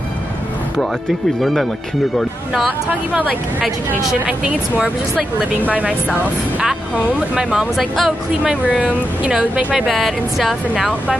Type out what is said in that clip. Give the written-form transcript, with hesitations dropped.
Bro, I think we learned that in like kindergarten. Not talking about like education, I think it's more of just like living by myself. At home, my mom was like, oh, clean my room, you know, make my bed and stuff. And now by